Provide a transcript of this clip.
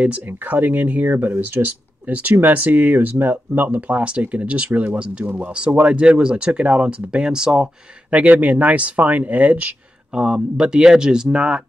And cutting in here, but it was too messy. It was melting the plastic, and it just really wasn't doing well. So what I did was I took it out onto the bandsaw. That gave me a nice fine edge, but the edge is not